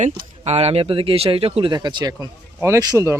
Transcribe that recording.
আর আমি আপনাদেরকে এই শাড়িটা খুলে দেখাচ্ছি এখন, অনেক সুন্দর।